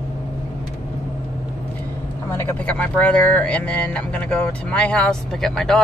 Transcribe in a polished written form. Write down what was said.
I'm gonna go pick up my brother, and then I'm gonna go to my house and pick up my daughter.